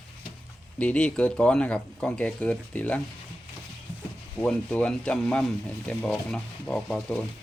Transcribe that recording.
ดีดีเกิดก่อนนะครับก้องแกเกิดทีหลัง อวนตวนจำมั่มเห็นแกบอกเนาะบอกเป่าตูน